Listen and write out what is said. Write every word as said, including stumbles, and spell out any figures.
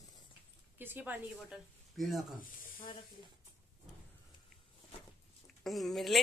किसकी पानी की बोतल? पीना का। हाँ रख ली। मेरे लिए।